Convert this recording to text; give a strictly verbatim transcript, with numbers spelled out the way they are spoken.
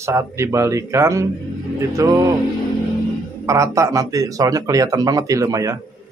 Saat dibalikan itu rata nanti, soalnya kelihatan banget hileum ya.